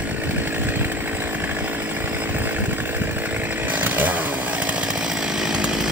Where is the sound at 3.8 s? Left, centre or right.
Right.